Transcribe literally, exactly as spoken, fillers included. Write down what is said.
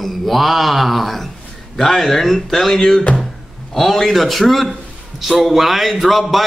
Wow. Guys, they're telling you only the truth. So when I drop by